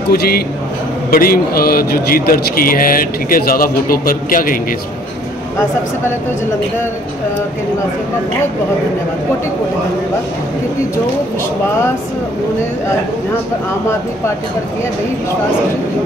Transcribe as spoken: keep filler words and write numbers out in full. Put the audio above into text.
को जी बड़ी जो जीत दर्ज की है, ठीक है, ज़्यादा वोटों पर, क्या कहेंगे इसमें? सबसे पहले तो जलंधर के निवासियों का बहुत बहुत धन्यवाद, कोटि कोटि धन्यवाद, क्योंकि जो विश्वास उन्होंने यहाँ पर आम आदमी पार्टी पर किया, वही विश्वास।